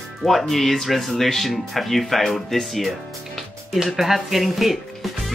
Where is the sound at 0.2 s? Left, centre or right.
Centre.